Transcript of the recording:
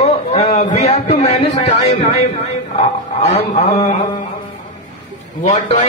We have to manage time. What trying.